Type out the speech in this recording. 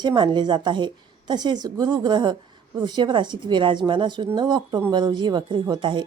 मानले जात आहे. तसेच गुरुग्रह वृषभ राशीत विराजमान असून 9 ऑक्टोबर रोजी वक्री होत आहे.